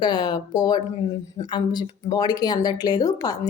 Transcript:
బాడీకి అందట్లేదు.